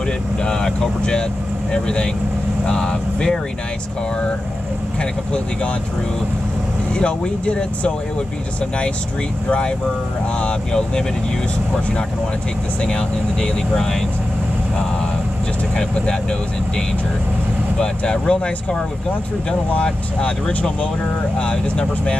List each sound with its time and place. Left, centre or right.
0.4 s speech: centre
6.9 s speech: left
9.5 s speech: left
12.8 s speech: left
15.7 s speech: left
17.7 s speech: centre
19.8 s speech: left